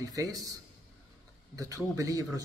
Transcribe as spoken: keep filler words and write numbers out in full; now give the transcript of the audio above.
Face. The true believers.